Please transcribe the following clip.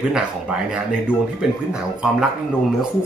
พื้นฐานของไบรท์นะฮะในดวงที่เป็นพื้นฐานของความรักดวงเนื้อคู่